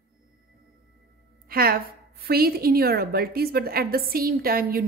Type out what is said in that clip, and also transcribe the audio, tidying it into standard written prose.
Have faith in your abilities, but at the same time you